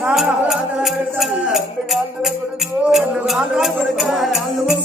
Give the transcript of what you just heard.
రెండు కాళ్ళురా కొడుకు.